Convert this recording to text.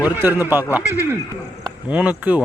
பொறுத்திருந்து பார்க்கலாம். 3க்கு.